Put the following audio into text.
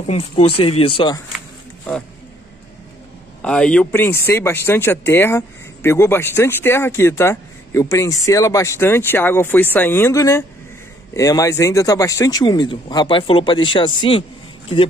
Como ficou o serviço, ó. Ó. Aí eu prensei bastante a terra. Pegou bastante terra aqui, tá? Eu prensei ela bastante, a água foi saindo, né? É, mas ainda tá bastante úmido. O rapaz falou pra deixar assim, que depois